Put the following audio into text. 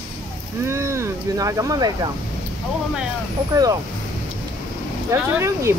嗯，原來係咁嘅味㗎。好好味啊！ OK 喎，有少少鹽。